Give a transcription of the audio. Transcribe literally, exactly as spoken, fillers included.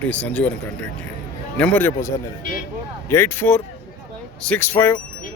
ఈ సంజీవని కాంటాక్ట్ చేయండి. నెంబర్ చెప్పు సార్ నేను. Eight four six five.